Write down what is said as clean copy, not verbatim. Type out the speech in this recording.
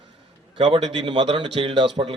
కాబట్టి దీన్ని mother and child hospital.